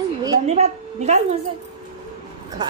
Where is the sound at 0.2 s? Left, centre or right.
Centre.